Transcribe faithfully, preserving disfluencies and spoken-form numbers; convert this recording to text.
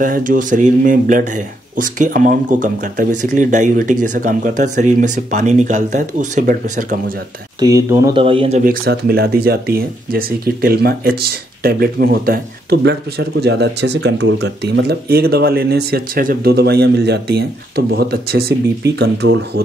है जो शरीर में ब्लड है उसके अमाउंट को कम करता है, बेसिकली डायूरेटिक जैसा काम करता है, शरीर में से पानी निकालता है, तो उससे ब्लड प्रेशर कम हो जाता है। तो ये दोनों दवाइयाँ जब एक साथ मिला दी जाती है, जैसे कि टेल्मा एच टैबलेट में होता है, तो ब्लड प्रेशर को ज़्यादा अच्छे से कंट्रोल करती है। मतलब एक दवा लेने से अच्छा है जब दो दवाइयाँ मिल जाती हैं तो बहुत अच्छे से बीपी कंट्रोल हो।